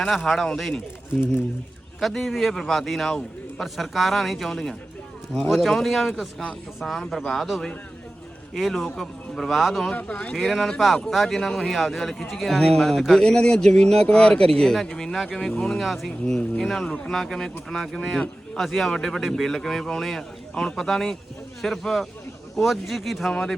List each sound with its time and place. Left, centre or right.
0.2 s a man's voice: centre
2.0 s a man's voice: centre
9.9 s speech: left
10.3 s a man's voice: centre